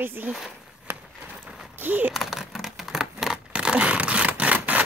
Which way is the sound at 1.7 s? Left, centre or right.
Right.